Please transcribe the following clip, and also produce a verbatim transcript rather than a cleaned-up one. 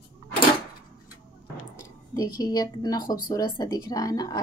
देखिए यह कितना खूबसूरत सा दिख रहा है ना।